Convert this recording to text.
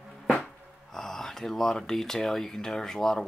Did a lot of detail. You can tell there's a lot of